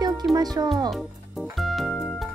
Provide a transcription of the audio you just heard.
ておきましょう。